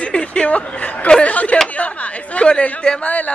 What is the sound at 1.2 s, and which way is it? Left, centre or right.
Chatter, left.